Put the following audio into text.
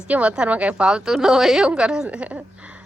કેમ અત્યારમાં કઈ ફાવતું ન હોય એવું કરે છે.